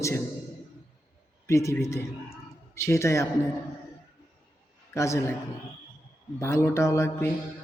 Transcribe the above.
পৃথিবীতে, সেটাই আপনার কাজে লাগবে, ভালোটাও লাগবে।